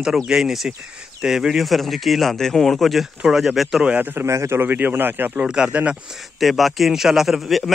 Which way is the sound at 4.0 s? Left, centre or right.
Right.